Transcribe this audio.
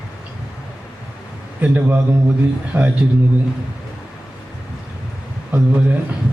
എന്റെ ഭാഗം ഓതി അയച്ചിരുന്നത്. അതുപോലെ.